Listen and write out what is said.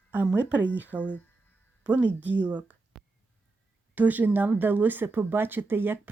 А ми приїхали в понеділок. Тож і нам вдалося побачити, як